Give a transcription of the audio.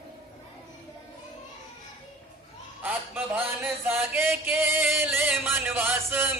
आत्मभान जागे केले मानवास.